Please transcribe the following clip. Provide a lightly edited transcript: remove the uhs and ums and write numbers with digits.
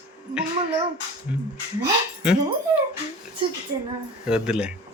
బొమ్మలు చూపించానా? వద్దులే.